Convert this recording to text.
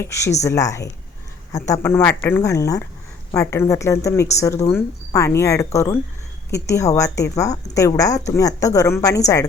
शिजला आहे. आता आपण वाटण घालणार. वाटण घातल्यानंतर मिक्सर धुवून पाणी ॲड करून किती हवा तेवढा तुम्ही आत्ता गरम पाणीच ॲड.